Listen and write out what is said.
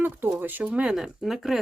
Того, що в мене.